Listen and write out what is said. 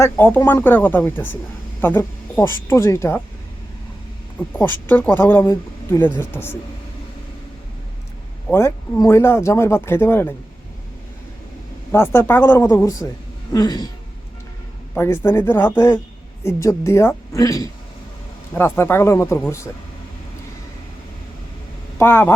অপমান করে কথা কইতেছি না, তাদের কষ্ট যেটা, ওই কষ্টের কথাগুলো আমি তুলে ধরতেছি। অনেক মহিলা জামাইয়ের ভাত খাইতে পারে নাই, রাস্তায় পাগলের মতো ঘুরছে, পাকিস্তানিদের হাতে ইজ্জত দিয়া রাস্তায় পাগলের মতো ঘুরছে, পা।